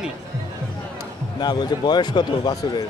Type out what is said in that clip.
না বলছে বয়স কত বাছুরের?